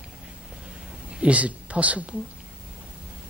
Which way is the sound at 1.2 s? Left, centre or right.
Right.